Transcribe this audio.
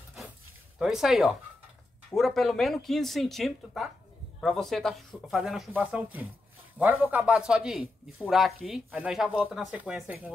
Então é isso aí, ó. Fura pelo menos 15 centímetros, tá? Pra você tá fazendo a chumbação química. Agora eu vou acabar só de furar aqui. Aí nós já volta na sequência aí com